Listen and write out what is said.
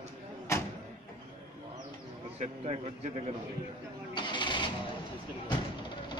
చెట్టు కొంచెం దగ్గర.